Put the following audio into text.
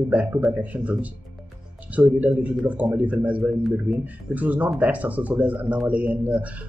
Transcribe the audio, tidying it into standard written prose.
Back-to-back action films. So he did a little bit of comedy film as well in between, which was not that successful as Annamalai and